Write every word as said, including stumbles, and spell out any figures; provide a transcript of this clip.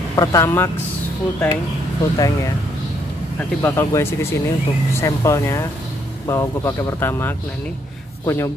Pertamax full tank, full tank ya. Nanti bakal gue isi ke sini untuk sampelnya bahwa gue pakai Pertamax. Nah ini gue nyoba.